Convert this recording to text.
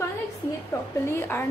Can't like see it properly.